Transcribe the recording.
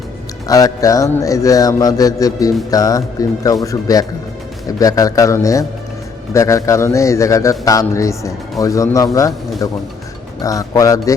আর একটা এই যে আমাদের যে বিমটা অবশ্য বেঁকা, এই বেঁকার কারণে এই জায়গাটা টান রয়েছে, ওই জন্য আমরা এই দেখুন করার দিয়ে।